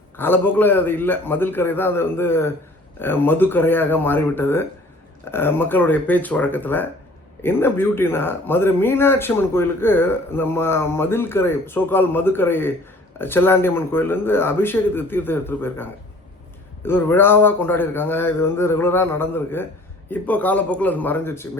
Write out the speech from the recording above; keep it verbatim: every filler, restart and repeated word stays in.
காலப்போக்கில் அது இல்லை, மதில்கரை தான் அது வந்து அஹ், மதுக்கரையாக மாறிவிட்டது அஹ், மக்களுடைய பேச்சு வழக்கத்தில். என்ன பியூட்டினா, மதுரை மீனாட்சி அம்மன் கோயிலுக்கு இந்த ம மதில்கரை, சோகால் மதுக்கரை செல்லாண்டியம்மன் கோயிலேருந்து அபிஷேகத்துக்கு தீர்த்தம் எடுத்துகிட்டு போயிருக்காங்க. இது ஒரு விழாவாக கொண்டாடி இருக்காங்க. இது வந்து ரெகுலராக நடந்திருக்கு. இப்போ காலப்போக்கில் அது மறைஞ்சிருச்சு.